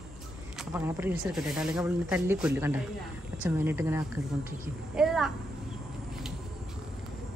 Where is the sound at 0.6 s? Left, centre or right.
Centre.